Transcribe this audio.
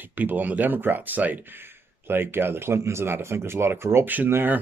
people on the Democrat side, like the Clintons and that. I think there's a lot of corruption there.